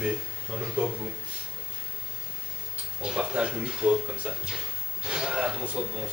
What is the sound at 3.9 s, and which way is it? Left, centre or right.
Speech, right.